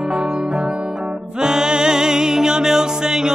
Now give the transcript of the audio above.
Venha, meu Senhor.